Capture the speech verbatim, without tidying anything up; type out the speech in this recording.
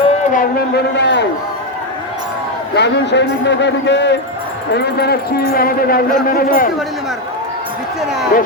রাজমান বলে নাই। রাজুল সৈনিক নৌকাটিকে অনুরোধ জানাচ্ছি আমাদের রাজমান ম্যানেজার। দিচ্ছে না।